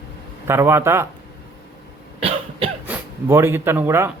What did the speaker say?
తర్వాత బోడిగిత్తను కూడా.